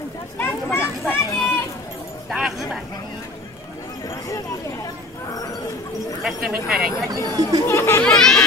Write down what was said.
Da rüber, Kenny. Lass mich mal.